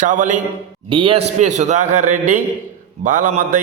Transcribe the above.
Shavali, DSP Sudhakar Reddy, Balamaddaiah.